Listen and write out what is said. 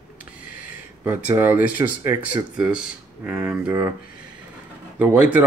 But let's just exit this, and the weight that